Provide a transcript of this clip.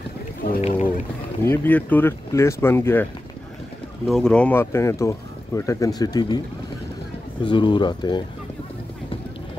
तो ये भी एक टूरिस्ट प्लेस बन गया है। लोग रोम आते हैं तो वेटिकन सिटी भी ज़रूर आते हैं।